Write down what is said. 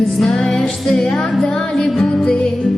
Знаєш ти, як далі бути.